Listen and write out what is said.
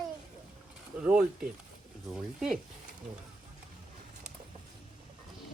Roll tape. Roll tape.